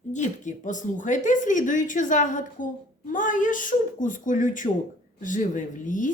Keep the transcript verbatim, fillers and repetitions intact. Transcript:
Дітки, послухайте слідуючу загадку. Має шубку з колючок, живе в лісі.